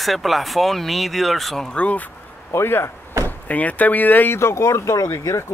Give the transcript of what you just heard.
Ese plafón nítido, el sunroof. Oiga, en este videíto corto lo que quiero es que